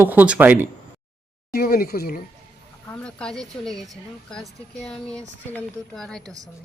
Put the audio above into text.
খোঁজ পায়নি। কিভাবে নিখোঁজ হলো? আমরা কাজে চলে গেছিলাম, কাজ থেকে আমি এসেছিলাম 2টো 2:30টার সময়।